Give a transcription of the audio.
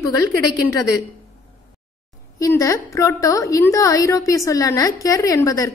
கிடைக்கின்றது. இந்த புரோட்டோ இந்தோ ஐரோப்பிய சொல்லான கெர் என்பதற்கு.